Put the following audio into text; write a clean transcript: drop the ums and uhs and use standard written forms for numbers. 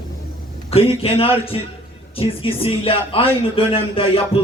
Kıyı kenar çizgisiyle aynı dönemde yapılan.